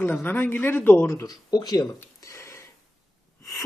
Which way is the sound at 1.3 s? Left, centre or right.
Left.